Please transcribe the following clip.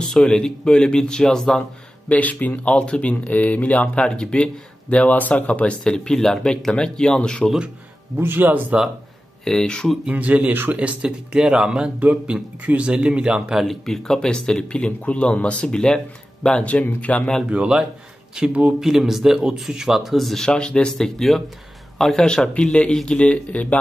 Söyledik. Böyle bir cihazdan 5000, 6000 miliamper gibi devasa kapasiteli piller beklemek yanlış olur. Bu cihazda şu inceliğe, şu estetikliğe rağmen 4250 miliamperlik bir kapasiteli pilin kullanılması bile bence mükemmel bir olay. Ki bu pilimiz de 33 Watt hızlı şarj destekliyor. Arkadaşlar, pille ilgili ben